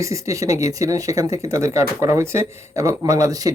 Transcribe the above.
স্টেশনে গিয়েছিলেন, সেখান থেকে তাদেরকে আটক করা হয়েছে এবং বাংলাদেশি।